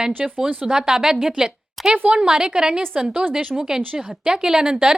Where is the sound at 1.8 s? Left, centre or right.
Centre.